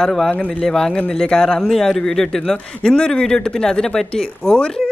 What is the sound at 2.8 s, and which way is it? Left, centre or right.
Speech, centre.